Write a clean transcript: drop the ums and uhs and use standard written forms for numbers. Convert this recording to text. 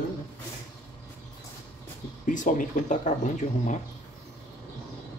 Né? Principalmente quando está acabando de arrumar.